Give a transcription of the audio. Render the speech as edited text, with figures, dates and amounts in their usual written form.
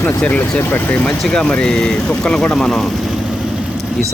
చర్యలు చేపట్టి మంచిగా మరి కుక్కలను కూడా మనం ఈ.